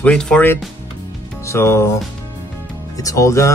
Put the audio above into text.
Wait for it. So it's all done.